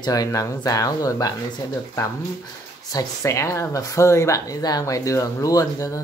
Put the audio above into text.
Trời nắng ráo rồi bạn ấy sẽ được tắm sạch sẽ và phơi bạn ấy ra ngoài đường luôn cho nó.